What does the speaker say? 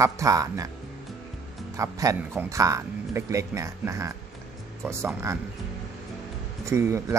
บฐานน่ะ ทับแผ่นของฐานเล็กๆเนี่ยนะฮะ กด2อัน คือ